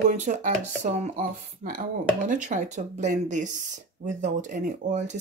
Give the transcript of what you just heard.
Going to add some of my, I want to try to blend this without any oil to